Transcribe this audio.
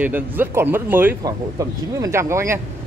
Rất còn mất mới khoảng độ tầm 90% các bác nhé.